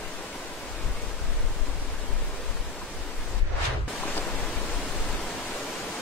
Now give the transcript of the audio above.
(no speech)